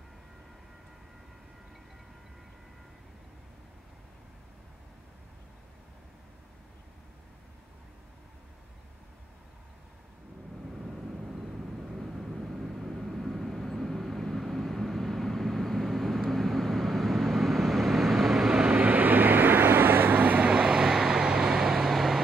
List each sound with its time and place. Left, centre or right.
10.8 s vehicle: centre
18.8 s vehicle: right
20.4 s vehicle: centre